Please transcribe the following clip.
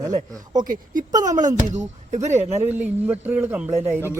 അല്ലേ? ഓക്കെ, ഇപ്പൊ നമ്മൾ എന്ത് ചെയ്തു? ഇവര് നിലവിലെ ഇൻവെർട്ടറുകൾ കംപ്ലൈന്റ് ആയി.